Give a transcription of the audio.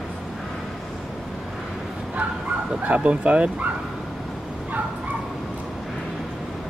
The carbon fiber.